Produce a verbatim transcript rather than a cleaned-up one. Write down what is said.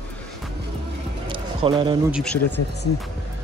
W cholerę ludzi przy recepcji.